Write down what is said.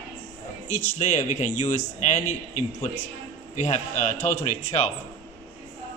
Each layer we can use any input. We have totally 12.